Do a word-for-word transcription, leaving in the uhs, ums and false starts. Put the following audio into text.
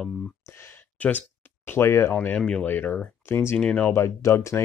Um, just play it on the emulator. Things You Need to Know by Doug Tenay.